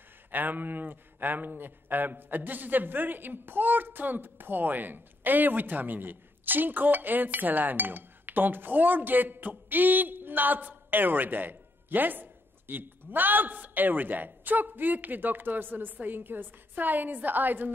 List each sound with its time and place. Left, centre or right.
0.3 s a man's voice: right